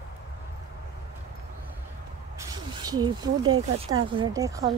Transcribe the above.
Tsis pub de kom tag, kuv yuav de qhov.